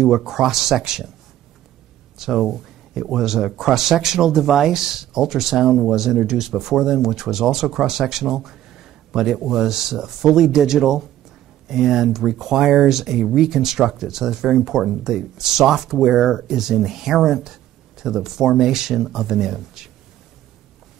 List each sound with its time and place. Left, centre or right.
0.0 s speech: centre
2.1 s speech: centre